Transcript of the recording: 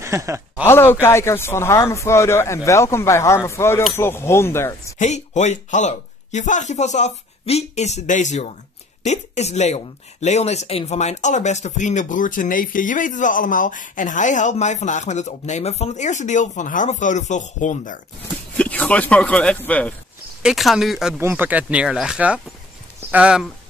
Hallo kijkers van Harme Frodo en welkom bij Harme Frodo Vlog 100. Hey, hoi, hallo. Je vraagt je vast af, wie is deze jongen? Dit is Leon. Leon is een van mijn allerbeste vrienden, broertje, neefje, je weet het wel allemaal. En hij helpt mij vandaag met het opnemen van het eerste deel van Harme Frodo Vlog 100. Je gooit me ook gewoon echt weg. Ik ga nu het bompakket neerleggen.